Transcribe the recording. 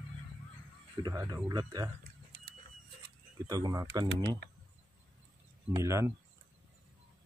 Sudah ada ulat ya. Kita gunakan ini Milan.